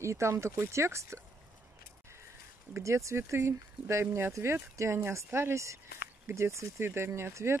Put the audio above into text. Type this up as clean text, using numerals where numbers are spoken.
И там такой текст: где цветы, дай мне ответ, где они остались, где цветы, дай мне ответ.